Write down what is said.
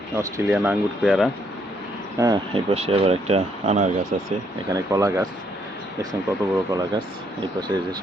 Australian আঙ্গুর পেয়ারা। হ্যাঁ, এই পাশে আবার একটা আনার গাছ আছে, এখানে কলা গাছ, দেখছেন কত বড় কলা গাছ। এই পাশে যে।